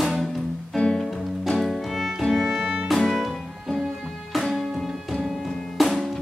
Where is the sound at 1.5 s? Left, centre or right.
Centre.